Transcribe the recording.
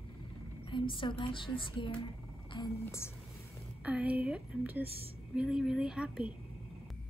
I'm so glad she's here, and I am just really, really happy.